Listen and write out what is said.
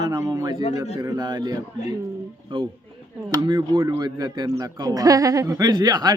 नाना मामाची जत्रेला आली आपली. हो, तुम्ही बोलवत जा त्यांना कवा म्हणजे.